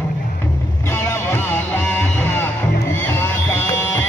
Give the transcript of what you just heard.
Yaraba lala ya.